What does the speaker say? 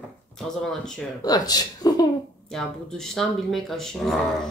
O zaman açıyorum. Aç. Ya bu dıştan bilmek aşırı zor.